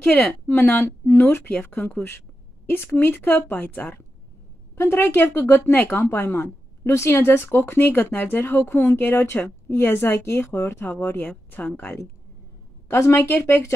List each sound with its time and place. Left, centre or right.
0.0 s a woman's voice: left
11.1 s a woman's voice: left
12.9 s speech: left